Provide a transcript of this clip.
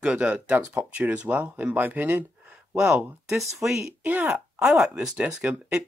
Good dance pop tune as well, in my opinion. Well, disc 3, yeah, I like this disc. It